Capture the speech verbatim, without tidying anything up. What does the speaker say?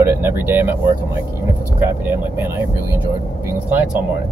It. And every day I'm at work, I'm like, even if it's a crappy day, I'm like, man, I really enjoyed being with clients all morning.